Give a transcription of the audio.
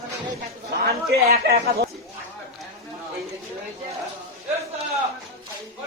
ধানকে একা একা।